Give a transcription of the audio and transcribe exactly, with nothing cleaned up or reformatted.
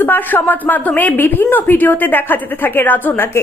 বা সমাজ মাধ্যমে বিভিন্ন ভিডিওতে দেখা যেতে থাকে রাজন্যাকে।